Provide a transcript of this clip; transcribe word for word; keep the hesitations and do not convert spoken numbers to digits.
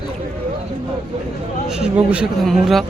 ही बघू शकता मुरा.